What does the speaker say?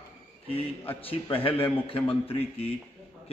की अच्छी पहल है मुख्यमंत्री की।